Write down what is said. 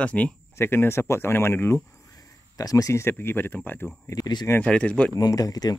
Ni saya kena support kat mana-mana dulu. Tak semestinya saya pergi pada tempat tu. Jadi dengan cara tersebut memudahkan kita.